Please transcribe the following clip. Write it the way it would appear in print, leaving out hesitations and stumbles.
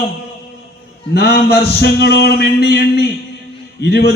നാം വർഷങ്ങളോളം എണ്ണി എണ്ണി 20.